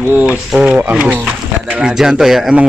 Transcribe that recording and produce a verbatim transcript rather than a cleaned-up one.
Agus. Oh, Agus Wijanto ya, emang.